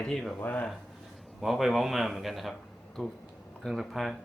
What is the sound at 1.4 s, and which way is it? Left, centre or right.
Speech, centre.